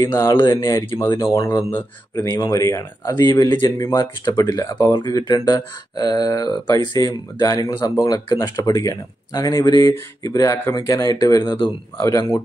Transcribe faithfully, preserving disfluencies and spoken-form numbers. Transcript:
ചെയ്യുന്ന ആൾ തന്നെയായിരിക്കും അതിന്റെ ഓണറെന്ന് ഒരു നിയമം വരികയാണ്. അത് ഈ വലിയ ജന്മിമാർക്ക് ഇഷ്ടപ്പെട്ടില്ല. അപ്പോൾ അവർക്ക് കിട്ടേണ്ട പൈസയും ധാന്യങ്ങളും സംഭവങ്ങളൊക്കെ നഷ്ടപ്പെടുകയാണ്. അങ്ങനെ ഇവർ ഇവരെ ആക്രമിക്കാനായിട്ട് വരുന്നതും അവരങ്ങോട്ട്.